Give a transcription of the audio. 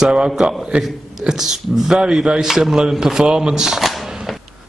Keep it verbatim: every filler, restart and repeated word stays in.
So I've got it, it's very, very similar in performance.